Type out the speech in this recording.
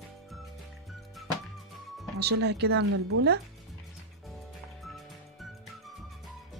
هشيلها كده من البولة.